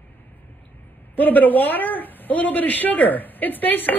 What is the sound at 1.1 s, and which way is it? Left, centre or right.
A man's voice, left.